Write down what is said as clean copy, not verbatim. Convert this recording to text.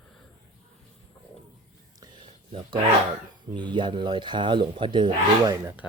แล้วก็มียันรอยเท้าหลวงพ่อเดิมด้วยนะครับ